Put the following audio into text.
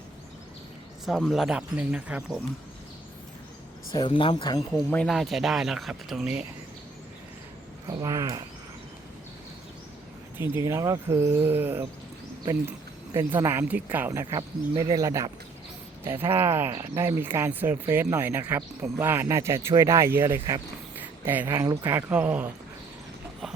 ซ่อมระดับหนึ่งนะครับผม เสริมน้ำขังคงไม่น่าจะได้แล้วครับ ตรงนี้ เพราะว่า จริงๆแล้วก็คือเป็นสนามที่เก่านะครับ ไม่ได้ระดับ แต่ถ้าได้มีการ surface หน่อยนะครับ ผมว่าน่าจะช่วยได้เยอะเลยครับ แต่ทางลูกค้าก็